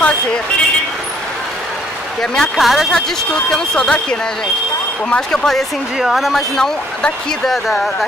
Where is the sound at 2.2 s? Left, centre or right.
Centre.